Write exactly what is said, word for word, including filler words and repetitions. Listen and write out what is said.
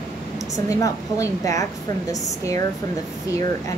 Something about pulling back from the scare, from the fear.